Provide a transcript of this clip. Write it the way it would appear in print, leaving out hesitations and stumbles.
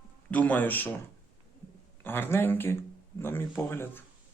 Думаю, що гарненькі, на мій погляд.